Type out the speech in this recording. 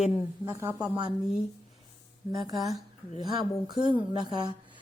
นนะคะ ประมาณนี้ นะคะ หรือ5 โมงครึ่งนะคะ